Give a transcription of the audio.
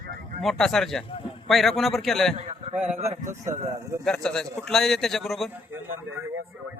मोठा सर्जा. पायरा कोणाबर केलाय? घरचाच आहे. कुठला आहे त्याच्याबरोबर?